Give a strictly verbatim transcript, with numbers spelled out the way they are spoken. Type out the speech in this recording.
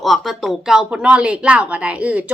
ออกแต่โตเก่าพุ่นนอเลขเล่าก็ได้เออ